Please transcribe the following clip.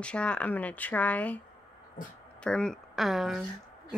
Chat, I'm gonna try for